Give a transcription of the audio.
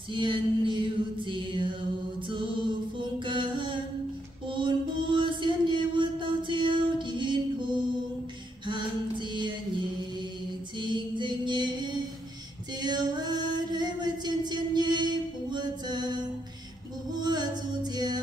Sienx liuz Ziouv zuqc fungx ganh bun mbuo sienx nyei wuov dauh Ziouv Tin-Hungh, hnangv ziex nyei cing-nzengc nyei. Ziouv a'hneiv weic zien-zien nyei buoqc zaangc, mbuo zuqc ziangh.